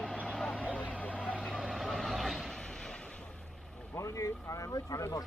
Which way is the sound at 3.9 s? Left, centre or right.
Left.